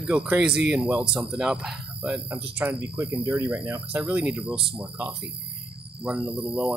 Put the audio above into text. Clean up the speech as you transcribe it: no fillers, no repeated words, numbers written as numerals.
Go crazy and weld something up, but I'm just trying to be quick and dirty right now because I really need to roast some more coffee. I'm running a little low.